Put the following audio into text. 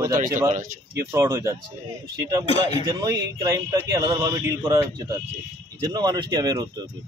যাচ্ছে বা কি ফ্রড হয়ে যাচ্ছে। তো সেটা বলা, এই জন্যই এই ক্রাইমটাকে আলাদাভাবে ডিল করা উচিত আছে, এই জন্য মানুষকে অ্যাওয়্যার হতে হবে।